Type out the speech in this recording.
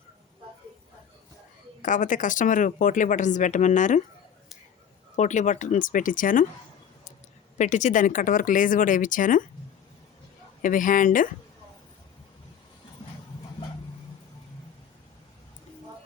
కాకపోతే customer potli buttons పెట్టమన్నారు. Potli buttons పెట్టించాను. పెట్టించి దానికి కట్ వర్క్ లేస్ కూడా వేయించాను. ఇవి హ్యాండ్.